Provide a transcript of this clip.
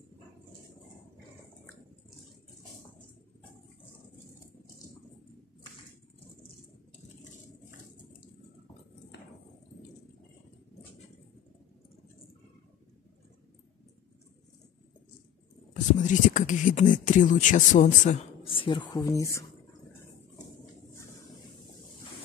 Посмотрите, как видны три луча солнца сверху вниз.